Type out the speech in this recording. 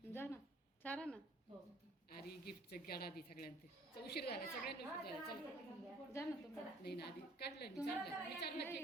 जा ना, चारा ना. अरे, गिफ्टचं गाडा आधी सगळ्यांचे. उशीर झाला, सगळ्यांना उशीर झाला, चला. जा ना तुम्ही. नाही ना, आधी काढलं मी, चारलं, विचारलं.